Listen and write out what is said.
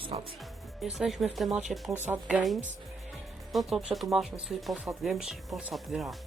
Stacji. Jesteśmy w temacie Polsat Games. No to przetłumaczmy sobie Polsat Games, czyli Polsat Gra.